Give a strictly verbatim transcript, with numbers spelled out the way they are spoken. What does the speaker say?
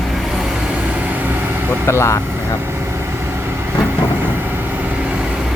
รถตลาดนะครับ